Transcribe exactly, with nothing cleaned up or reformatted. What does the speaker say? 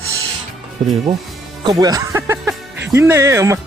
그리고 그거 뭐야? 있네, 엄마.